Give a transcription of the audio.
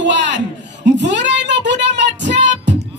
Mvura inobuda matap.